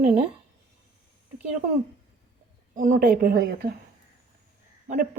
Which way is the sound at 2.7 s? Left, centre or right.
Right.